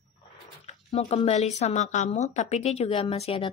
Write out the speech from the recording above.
Mau kembali sama kamu, tapi dia juga masih ada.